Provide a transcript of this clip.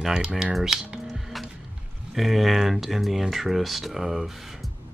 Nightmares. And in the interest of